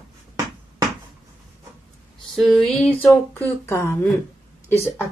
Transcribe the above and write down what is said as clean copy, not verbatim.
水族館 is.